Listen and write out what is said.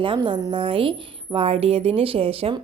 എല്ലാം നന്നായി വാടിയതിന് ശേഷം.